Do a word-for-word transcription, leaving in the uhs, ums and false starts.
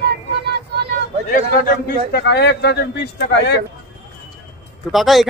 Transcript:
এক ডজন বিশ টাকা, এক ডজন বিশ টাকা, এক। তো কাকা।